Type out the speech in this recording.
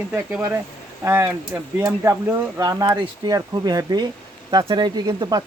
কিন্তু একেবারে BMW রানার stair খুবই হেভি। তাছাড়া এটি কিন্তু পাচ্ছেন।